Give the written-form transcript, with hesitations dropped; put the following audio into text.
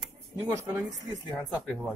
Немножко нанесли, слегонца пригладили.